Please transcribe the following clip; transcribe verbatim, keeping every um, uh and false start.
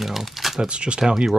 You know, that's just how he